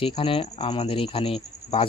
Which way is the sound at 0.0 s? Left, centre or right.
Left.